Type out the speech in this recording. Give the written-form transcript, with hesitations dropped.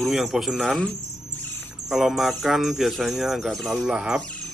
Burung yang bosenan, kalau makan biasanya nggak terlalu lahap.